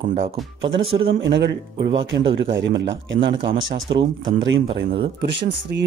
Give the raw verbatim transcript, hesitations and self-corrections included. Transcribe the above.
ഉണ്ടാക്കും. പതനസ്വരിതം ഇണകൾ ഒഴിവാക്കേണ്ട ഒരു കാര്യമല്ല എന്നാണ് കാമശാസ്ത്രവും തന്ത്രയും പറയുന്നത്. പുരുഷൻ സ്ത്രീ.